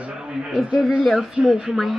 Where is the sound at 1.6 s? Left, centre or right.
Centre.